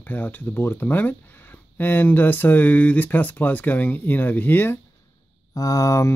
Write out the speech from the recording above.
Power to the board at the moment. And so this power supply is going in over here.